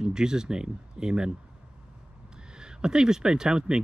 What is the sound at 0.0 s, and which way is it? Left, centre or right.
Speech, centre.